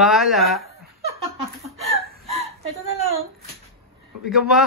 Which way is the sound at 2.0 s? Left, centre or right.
Right.